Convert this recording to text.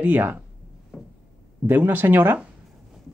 De una señora.